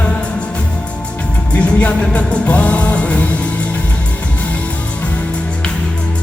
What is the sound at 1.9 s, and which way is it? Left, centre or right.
Music, left.